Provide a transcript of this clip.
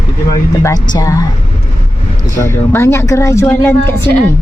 Kita baca. Banyak gerai jualan kat sini.